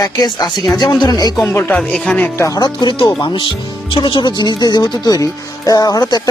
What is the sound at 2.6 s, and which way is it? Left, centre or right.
Speech, left.